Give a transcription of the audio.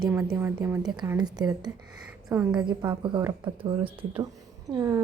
ಮಧ್ಯೆ ಮಧ್ಯೆ ಮಧ್ಯೆ ಕಾಣಿಸ್ತಿರುತ್ತೆ. ಸೊ ಹಂಗಾಗಿ ಪಾಪಗೆ ಅವರಪ್ಪ ತೋರಿಸ್ತಿದ್ರು.